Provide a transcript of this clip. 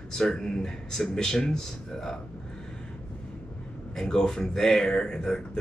certain submissions and go from there. The